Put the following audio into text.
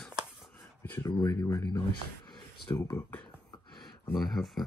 Which is a really, really nice steelbook. And I have that.